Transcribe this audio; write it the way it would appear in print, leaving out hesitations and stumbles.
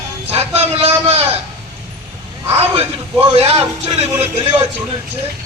சத்தம் இல்லாம ஆமோதிச்சுட்டு போவையா? உச்சநீதிமன்றம் தெளிவா சொல்லிடுச்சு.